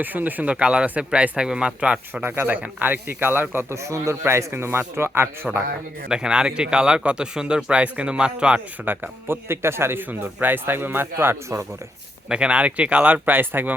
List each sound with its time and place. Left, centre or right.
0.0 s a man's voice: right
2.2 s speech: right
3.8 s a man's voice: right
6.1 s a man's voice: centre
8.8 s speech: right
12.3 s speech: centre